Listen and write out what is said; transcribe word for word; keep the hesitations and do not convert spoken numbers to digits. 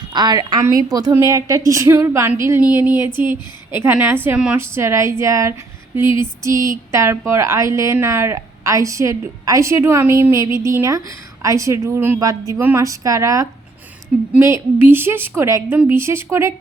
আর আমি প্রথমে একটা টিস্যুর বান্ডিল নিয়ে নিয়েছি। এখানে আছে ময়শ্চারাইজার, লিপস্টিক, তারপর eyeliner, eyeshadow. Eyeshadow আমি মেবি দিই না, আইশ্যাডো বাদ দিব। মাস্কারা, বিশেষ করে একদম বিশেষ করে।